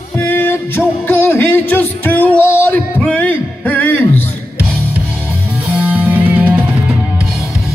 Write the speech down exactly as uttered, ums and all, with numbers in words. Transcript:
Be a joker, he just do what he please.